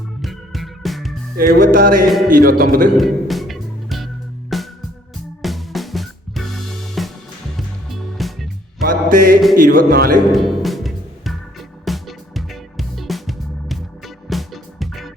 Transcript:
76 29. 10 24.